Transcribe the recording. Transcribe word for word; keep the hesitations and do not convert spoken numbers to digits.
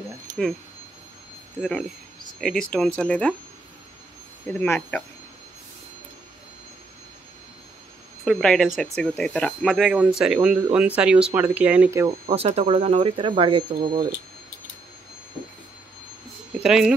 ಹ್ಞೂ ಇದು ನೋಡಿ, ಎಡಿ ಸ್ಟೋನ್ಸಲ್ಲಿದೆ. ಇದು mat full bridal set ಸಿಗುತ್ತೆ ಈ ಥರ. ಮದುವೆಗೆ ಒಂದು ಸಾರಿ ಒಂದು ಒಂದು ಸಾರಿ ಯೂಸ್ ಮಾಡೋದಕ್ಕೆ ಏನಕ್ಕೆ ಹೊಸ ತೊಗೊಳ್ಳೋದು ಅನ್ನೋರು ಈ ಥರ ಬಾಡಿಗೆಗೆ ತೊಗೋಬೋದು. ಈ ಥರ ಇನ್ನು.